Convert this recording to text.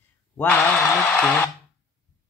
Wow, nuktum.